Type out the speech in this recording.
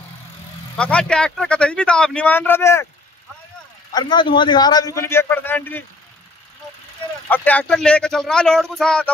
मखा ट्रैक्टर कतई भी दाब नहीं मान रहा देख, और ना धुआं दिखा रहा बिल्कुल भी 1% भी। अब ट्रैक्टर लेके चल रहा है लोड को साथ।